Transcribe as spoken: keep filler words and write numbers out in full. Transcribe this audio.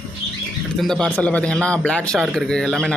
அடுத்து இந்த பார்சலில் பார்த்தீங்கன்னா பிளாக் ஷார்க் இருக்குது. எல்லாமே.